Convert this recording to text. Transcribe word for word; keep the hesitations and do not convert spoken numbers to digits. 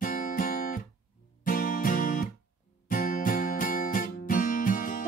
(no speech)